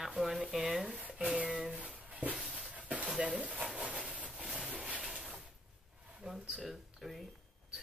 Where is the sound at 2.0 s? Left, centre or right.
Right.